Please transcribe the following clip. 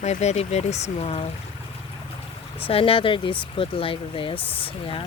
My very, very small. So another this put like this. Yeah.